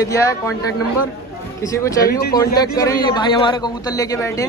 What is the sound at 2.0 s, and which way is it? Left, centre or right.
Speech, left.